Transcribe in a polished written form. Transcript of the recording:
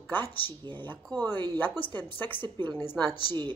Drugačije, jako, jako ste seksipilni, znači.